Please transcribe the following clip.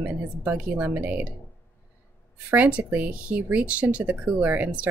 And his buggy lemonade. Frantically, he reached into the cooler and started.